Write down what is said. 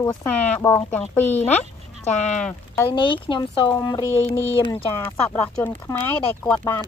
រួសារបងទាំងពីរណាចា។ ហើយនេះខ្ញុំសូមរាយនាមចាសប្បុរសជនខ្មែរដែលគាត់បាន